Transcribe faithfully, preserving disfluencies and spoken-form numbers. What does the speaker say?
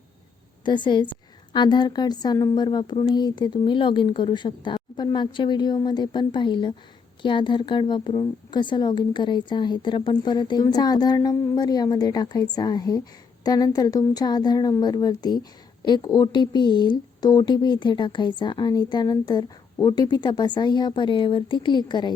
तसेच आधार कार्डचा नंबर वापरूनही इथे तुम्ही लॉग इन करू शकता. आपण मागच्या व्हिडिओमध्ये पण पाहिलं की आधार कार्ड वापरून कसं लॉग इन करायचं आहे. तर आपण परत तुमचा आधार नंबर यामध्ये टाकायचा आहे. त्यानंतर तुमच्या आधार नंबरवरती एक O T P येईल, तो O T P इथे टाकायचा आणि त्यानंतर O T P तपासा ह्या पर्यायावरती क्लिक करायचं.